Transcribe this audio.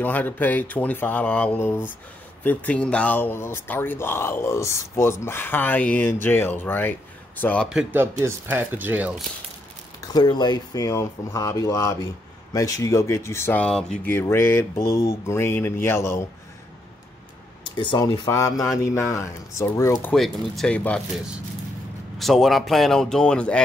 You don't have to pay $25, $15, $30 for some high-end gels, right? So I picked up this pack of gels, Clearlay film from Hobby Lobby. Make sure you go get you some. You get red, blue, green, and yellow. It's only $5.99. So real quick, let me tell you about this. So what I plan on doing is